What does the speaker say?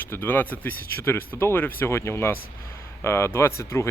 12 400 доларів. Сьогодні у нас 22.